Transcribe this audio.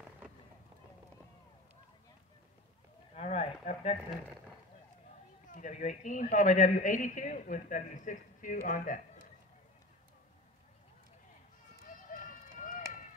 All right, up next is CW18, followed by W82 with W62 on deck.